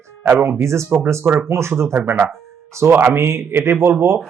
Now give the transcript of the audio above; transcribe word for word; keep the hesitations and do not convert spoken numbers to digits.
এবং disease progress করার কোনো সুযোগ থাকবে না। সো আমি এটাই বলবো।